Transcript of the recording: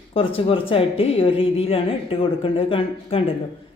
കുറച്ച് കുറച്ചായിട്ട് ഈ ഒരു രീതിയിലാണ് ഇട്ട് കൊടുക്കേണ്ടത്. കണ്ടല്ലോ.